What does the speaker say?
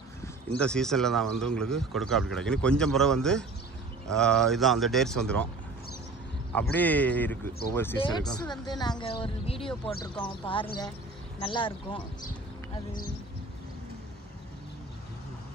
இந்த சீசனில் தான் வந்து உங்களுக்கு கொடுக்காப்புளி கிடைக்கும். கொஞ்சம் பிறகு வந்து இதுதான் அந்த டேட்ஸ் வந்துடும். அப்படி இருக்குது ஒவ்வொரு சீசனுக்கும். டேட்ஸ் வந்து நாங்கள் ஒரு வீடியோ போட்டிருக்கோம், பாருங்கள், நல்லா இருக்கும் அது.